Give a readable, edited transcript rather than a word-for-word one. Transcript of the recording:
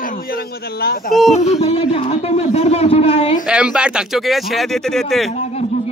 भैया के हाथों में दर्द हो चुका है। एम्पायर थक चुके हैं 6 देते देते।